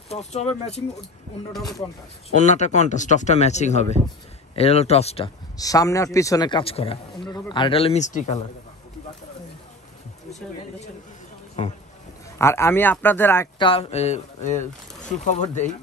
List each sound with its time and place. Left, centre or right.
0.1 s speech: left
2.3 s speech: left
12.4 s speech: centre; by 15.7 s left